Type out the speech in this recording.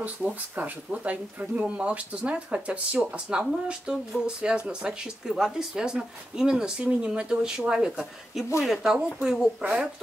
Слов скажет. Вот они про него мало что знают, хотя все основное, что было связано с очисткой воды, связано именно с именем этого человека. И более того, по его проекту